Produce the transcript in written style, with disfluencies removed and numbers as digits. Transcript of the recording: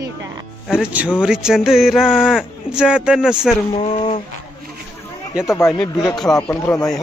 अरे छोरी चंद्रा ज्यादा न शर्मो। ये तो भाई मैं वीडियो खराब करन फिर नहीं।